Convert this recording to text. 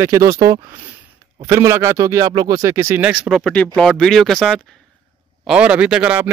देखिए दोस्तों, फिर मुलाकात होगी आप लोगों से किसी next property plot video के साथ। और अभी तक अगर आपने